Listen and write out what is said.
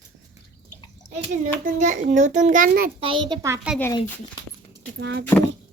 এই যে নতুন নতুন গান না, তাই এটা পাতা জড়াইছি।